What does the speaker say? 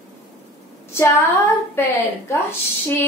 चार पैर का शेर।